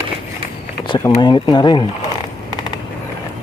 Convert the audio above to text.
At saka mainit na rin.